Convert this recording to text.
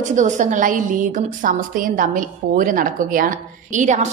കുറച്ച് ദിവസങ്ങളായി ലീഗും സമസ്തയും തമ്മിൽ പോര് നടക്കുകയാണ്. ഈ